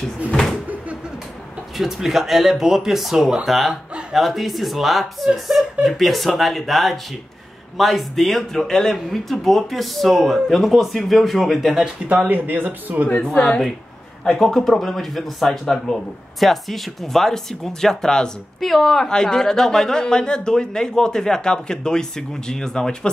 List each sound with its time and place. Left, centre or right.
0.3 s cupboard open or close: centre
1.8 s speech: centre
12.3 s speech: right
13.1 s a woman's voice: left
14.2 s speech: centre
18.6 s a man's voice: centre